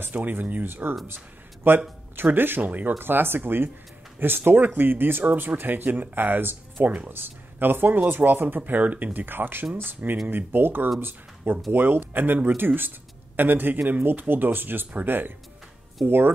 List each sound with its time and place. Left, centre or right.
0.0 s speech: right